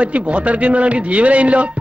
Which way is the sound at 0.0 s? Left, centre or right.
Right.